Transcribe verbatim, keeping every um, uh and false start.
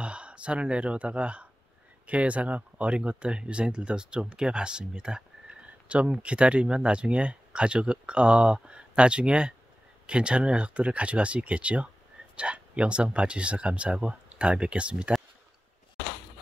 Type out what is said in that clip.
산을 내려오다가 개상황 어린 것들 유생들도 좀 꽤 봤습니다. 좀 기다리면 나중에 가져, 어, 나중에 괜찮은 녀석들을 가져갈 수 있겠죠. 자, 영상 봐주셔서 감사하고 다음에 뵙겠습니다.